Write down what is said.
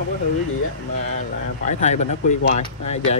Không có hư cái gì á mà là phải thay bình ắc quy hoài. Về.